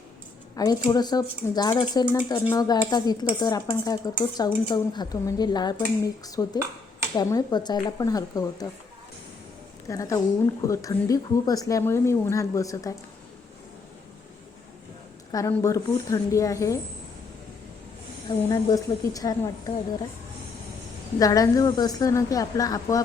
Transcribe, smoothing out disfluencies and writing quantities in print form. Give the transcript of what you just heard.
आणि थोडंसं जाड असेल ना तर न गाळता घेतलं तर आपण काय करतो, चावून चावून खातो, म्हणजे लाळ पण मिक्स होते, त्यामुळे पचायला पण हलकं होतं. तर आता ऊन थंडी खूप असल्यामुळे मी उन्हात बसत आहे, कारण भरपूर थंडी आहे. उन्हात बसलं की छान वाटतं जरा. झाडांजवळ बसलं ना की आपला आपोआप.